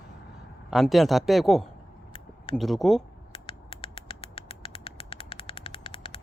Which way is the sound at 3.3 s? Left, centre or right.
Centre.